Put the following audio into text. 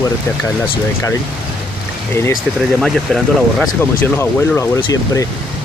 Fuerte acá en la ciudad de Cali, en este 3 de mayo, esperando la borrasca, como decían los abuelos siempre.